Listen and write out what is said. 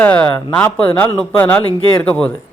40 நாள் 30 நாள் இங்கேயே இருக்க போகுது.